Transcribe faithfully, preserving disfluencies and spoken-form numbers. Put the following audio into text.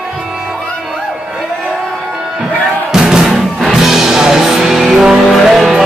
I see your red.